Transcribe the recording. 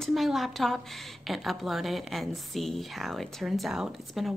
To my laptop and upload it and see how it turns out. It's been a